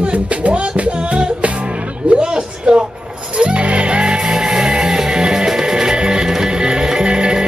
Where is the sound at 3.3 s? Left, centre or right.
Right.